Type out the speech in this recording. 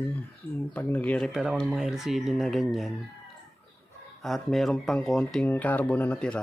Pag nagre-repair ako ng mga LCD na ganyan at meron pang konting carbon na natira.